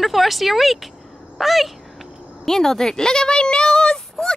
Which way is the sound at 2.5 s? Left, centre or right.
Centre.